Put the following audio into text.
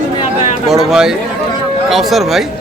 বড় ভাই কাউসার ভাই।